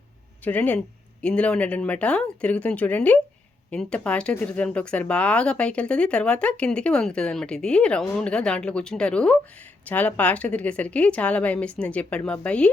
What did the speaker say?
చూడండి, ఇందులో ఉన్నాడనమాట. తిరుగుతుంది చూడండి, ఎంత ఫాస్ట్గా తిరుగుతుందంటే ఒకసారి బాగా పైకి వెళ్తుంది, తర్వాత కిందికి వంగుతుంది అనమాట. ఇది రౌండ్గా దాంట్లో కూర్చుంటారు. చాలా ఫాస్ట్గా తిరిగేసరికి చాలా భయం వేసిందని చెప్పాడు మా అబ్బాయి.